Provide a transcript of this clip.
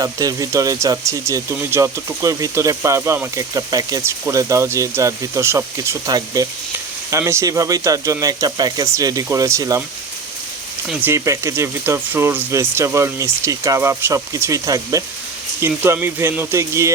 সাধ্যের ভিতরে চাচ্ছি যে তুমি যতটুকুর ভিতরে পারবা আমাকে একটা প্যাকেজ করে দাও, যে যার ভিতর সব কিছু থাকবে। আমি সেইভাবেই তার জন্য একটা প্যাকেজ রেডি করেছিলাম, যেই প্যাকেজের ভিতর ফ্রুটস, ভেজিটেবল, মিষ্টি, কাবাব সব কিছুই থাকবে। কিন্তু আমি ভেন্যুতে গিয়ে।